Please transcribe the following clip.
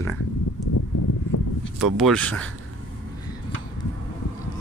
Побольше.